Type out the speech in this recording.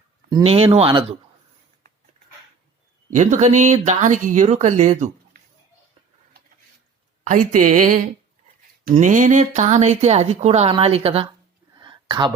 నేను అనదు. ఎందుకని? దానికి ఎరుక లేదు. అయితే నేనే తానైతే అది కూడా అనాలి కదా. కాబట్టి.